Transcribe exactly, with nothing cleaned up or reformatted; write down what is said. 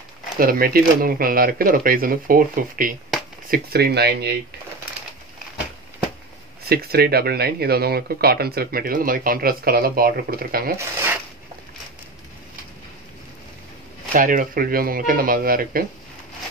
இதோட மெட்டீரியல் வந்து உங்களுக்கு நல்லா இருக்குது. இதோட ப்ரைஸ் வந்து four fifty. Six three nine eight, six three double nine. இது வந்து உங்களுக்கு cotton silk material. இந்த மாதிரி கான்ட்ராஸ்ட் கலரில் பார்டர் கொடுத்துருக்காங்க. சாரியோட ஃபுல் வியூ வந்து உங்களுக்கு இந்த மாதிரி தான் இருக்குது.